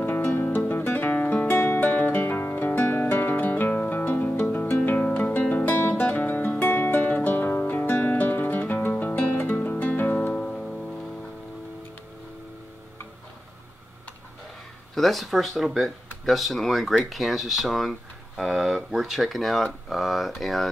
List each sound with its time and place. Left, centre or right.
0.0 s music: left
1.5 s music: left
10.1 s music: centre
15.0 s speech: centre